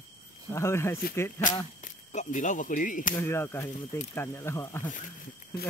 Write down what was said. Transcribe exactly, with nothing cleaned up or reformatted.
Tahu lah sikit kah. Kok dilau aku diri. Nggak dilau kah, yang penting ikan ya lah.